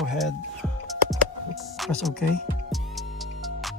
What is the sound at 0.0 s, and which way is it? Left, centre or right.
Music, centre.